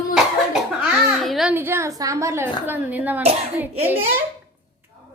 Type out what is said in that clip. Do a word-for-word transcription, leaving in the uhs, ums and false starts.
ఈరోజు నిజంగా సాంబార్లో పెట్టుకొని నిన్న. ఏంది?